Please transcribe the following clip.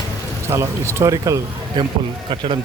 చాలా historical temple కట్టడం.